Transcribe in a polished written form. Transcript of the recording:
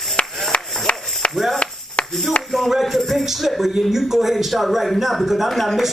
Well, if you do, we're going to write your pink slip, but you go ahead and start writing now because I'm not missing.